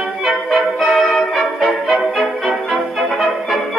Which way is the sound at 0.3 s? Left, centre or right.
Centre.